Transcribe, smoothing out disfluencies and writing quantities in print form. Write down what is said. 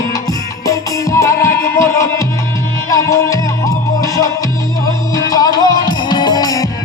কি দিয়া রাখবো রতি, কেমনে হব সতী ওই চরণে।